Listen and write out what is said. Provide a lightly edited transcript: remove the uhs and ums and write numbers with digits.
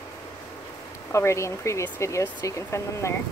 already in previous videos, so you can find them there.